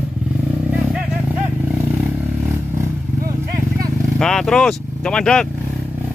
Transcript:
Nah, terus, coba mandek.